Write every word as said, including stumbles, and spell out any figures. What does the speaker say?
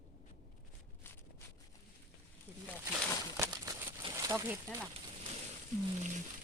เห็นดอกเห็ด ดอกเห็ดนั่นล่ะ อืม